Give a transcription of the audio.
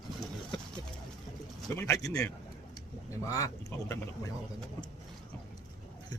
เดี๋ยวมันไผกินเนี่ย เห็นบ่ ขอผมตั้งมาหรอก ไม่เอา